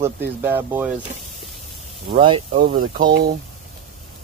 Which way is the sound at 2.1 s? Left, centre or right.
Centre.